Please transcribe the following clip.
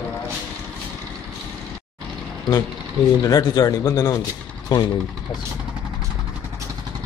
نہیں، ایہہ انٹرنیٹ تے چاڑھنی، بندے نہ ہوندے، سوہنی لگدی۔ اچھا۔